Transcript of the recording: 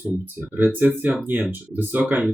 Konsumpcja. Recesja w Niemczech, wysoka